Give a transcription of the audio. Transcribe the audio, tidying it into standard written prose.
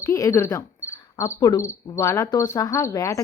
ఎగురుదాం. అప్పుడు వలతో సహా వేట.